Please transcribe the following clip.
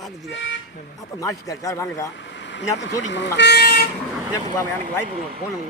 பார்க்கறதுக்கு. அப்போ மாற்றிட்டார், சார் வாங்க சார், இந்நேரத்துக்கு ஷூட்டிங் பண்ணலாம், இந்நேரத்துக்கு வாங்க, எனக்கு வாய்ப்பு ஒரு ஃபோன்.